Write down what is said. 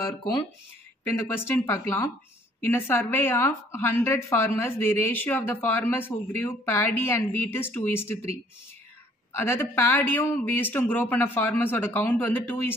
இருக்கும். இப்போ இந்த கொஸ்டின் பார்க்கலாம். In a survey of 100 farmers, the ratio of the farmers who grew paddy and wheat is 2:3. அதாவது பேடியும் வீட்டும் grow பண்ண ஃபார்மர்ஸோட கவுண்ட் வந்து 2.